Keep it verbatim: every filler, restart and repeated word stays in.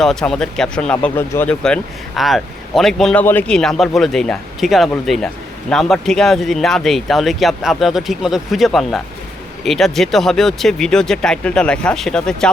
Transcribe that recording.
হচ্ছে আমাদের ক্যাপশন নাম্বারগুলো যোগাযোগ করেন। আর অনেক বোনরা বলে কি নাম্বার বলে দেই না, ঠিকানা বলে দেই না। নাম্বার ঠিকানা যদি না দেই তাহলে কি আপনারা তো ঠিকমতো খুঁজে পান না। এটা যেতে হবে হচ্ছে ভিডিওর যে টাইটেলটা লেখা সেটাতে চাপ।